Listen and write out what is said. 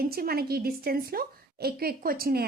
నుంచి మనకి ఈ డిస్టెన్స్లో ఎక్కువ ఎక్కువ వచ్చినాయి.